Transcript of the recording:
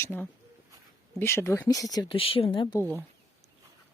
Більше 2 місяців дощів не було.